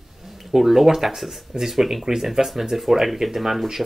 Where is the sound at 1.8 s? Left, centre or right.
Centre.